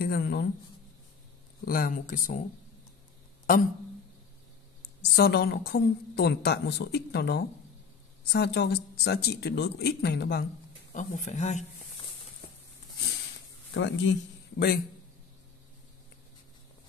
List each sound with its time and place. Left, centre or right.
0.0 s a sound: left
1.7 s speech: left
5.0 s a woman's voice: left
10.9 s speech: left
13.7 s a woman's voice: left